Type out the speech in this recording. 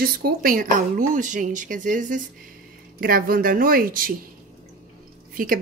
Desculpem a luz, gente, que às vezes gravando à noite fica.